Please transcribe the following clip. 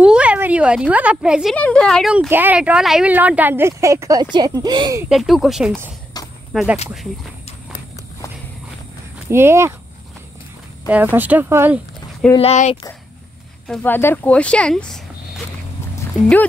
Whoever you are, you are the president. I don't care at all. I will not answer that question. The two questions, not that question. Yeah. First of all, if you like further questions, do.